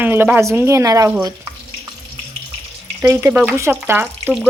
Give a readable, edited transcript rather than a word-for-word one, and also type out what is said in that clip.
चांगलं भाजून घेणार आहोत. तर इथे बघू शकता, तूप.